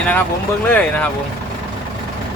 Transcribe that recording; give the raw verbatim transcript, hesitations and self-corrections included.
นะครับผมเบิ้งเลยนะครับผม